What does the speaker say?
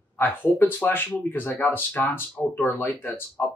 I hope it's flashable because I got a Sconce outdoor light that's up